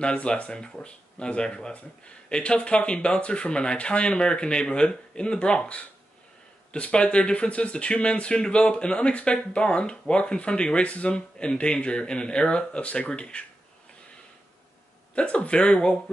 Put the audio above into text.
Not his last name, of course. Not his actual last name. A tough-talking bouncer from an Italian-American neighborhood in the Bronx. Despite their differences, the two men soon develop an unexpected bond while confronting racism and danger in an era of segregation. That's a very well